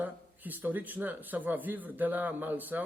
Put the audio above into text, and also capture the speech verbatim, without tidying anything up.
Historyczne savoir-vivre de Lea Malsau.